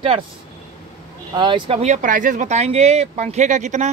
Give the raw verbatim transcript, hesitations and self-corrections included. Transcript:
इसका भैया प्राइजेस बताएंगे, पंखे का कितना?